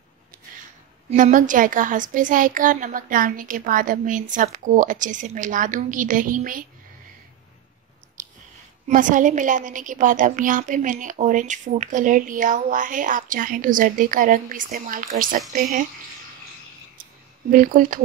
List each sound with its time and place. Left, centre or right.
1.1 s a woman's voice: right
8.2 s chewing: right
8.8 s a woman's voice: right
17.5 s a woman's voice: right